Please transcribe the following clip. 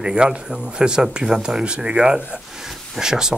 Sénégal. On fait ça depuis 20 ans au Sénégal. La chair.